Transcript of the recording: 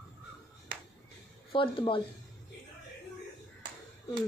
Fourth ball.